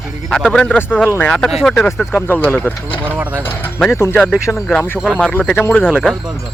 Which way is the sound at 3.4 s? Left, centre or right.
Left.